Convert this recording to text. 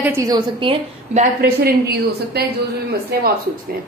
क्या चीजें हो सकती हैं, back pressure increase हो सकता है, जो जो भी मसले हैं वो आप सोचते हैं।